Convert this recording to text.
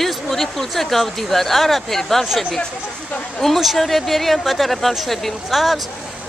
ის პური ფულზე გავდივარ, არაფერი, ბავშვები უმუშევრები არიან, პატარა ბავშვები მყავს.